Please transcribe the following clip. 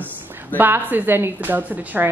Boxes that need to go to the trash.